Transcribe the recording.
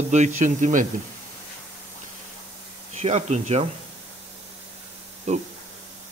2 cm. Și atunci